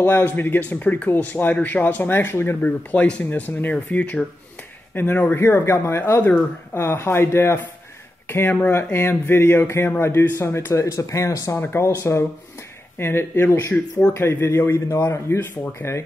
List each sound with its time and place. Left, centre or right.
0.0 s speech: left
2.9 s speech: left
6.7 s speech: left
11.5 s speech: left
11.8 s speech: left
12.9 s speech: left
14.1 s speech: left
15.0 s speech: left